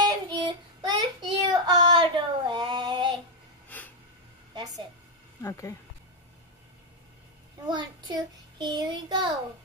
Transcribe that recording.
With you all the way. That's it. Okay. 1, 2, here we go.